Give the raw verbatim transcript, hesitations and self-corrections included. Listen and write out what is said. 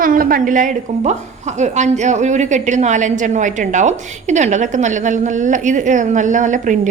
നമ്മൾ ബണ്ടിലായി എടുക്കുമ്പോൾ അഞ്ച് ഒരു കെട്ടിൽ നാലഞ്ചെണ്ണമായിട്ടുണ്ടാവും. ഇതുണ്ട്, അതൊക്കെ നല്ല നല്ല നല്ല ഇത് നല്ല നല്ല പ്രിന്റ്.